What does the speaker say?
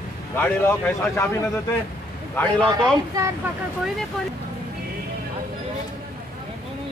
गाड़ी लाओ, कैसा चाबी न देते, गाड़ी लाओ तुम। सर पकड़ कोई भी।